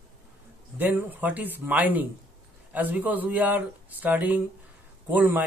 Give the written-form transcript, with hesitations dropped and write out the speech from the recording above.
Then what is mining? As because we are studying coal.